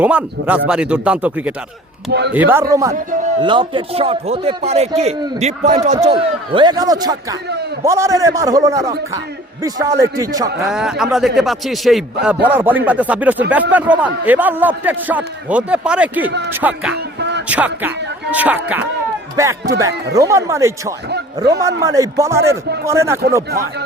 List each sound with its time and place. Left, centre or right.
0.0 s speech: centre
2.0 s speech: right
2.3 s a man's voice: centre
10.7 s a man's voice: centre
16.9 s a sound: right
17.5 s a man's voice: centre